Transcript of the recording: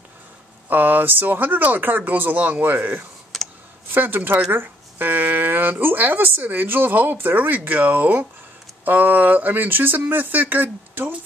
So a $100 card goes a long way. Phantom Tiger. And, ooh, Avacyn, Angel of Hope. There we go. I mean, she's a mythic. I don't